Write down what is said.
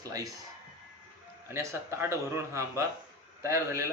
Slice आणि असा ताट भरून हा आंबा तयार झालेला.